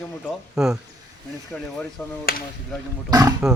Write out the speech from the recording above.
ಅಂದ್ಬಿಟ್ಟು. ಮೆಣಸ್ಕಳ್ಳಿ ಓರಿ ಸ್ವಾಮಿ ಊರು ಸಿದ್ದರಾಜ್ ಅಂದ್ಬಿಟ್ಟು.